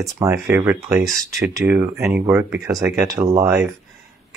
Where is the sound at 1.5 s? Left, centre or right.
Centre.